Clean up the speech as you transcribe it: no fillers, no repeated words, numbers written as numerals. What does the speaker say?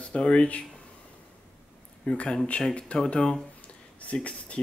Storage, you can check total 60.